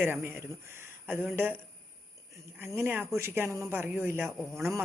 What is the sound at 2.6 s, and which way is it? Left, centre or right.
Speech, right.